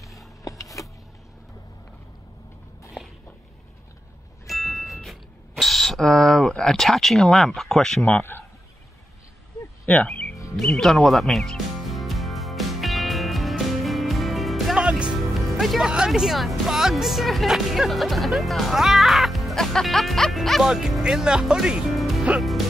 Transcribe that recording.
Attaching a lamp, question mark. Yeah, don't know what that means. Bugs! Put your hoodie on. Bugs! Put your hoodie on. Ah! Bug in the hoodie!